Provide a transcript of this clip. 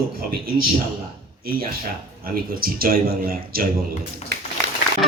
হবে ইনশাল্লাহ, এই আশা আমি করছি। জয় বাংলা, জয় বঙ্গবন্ধু।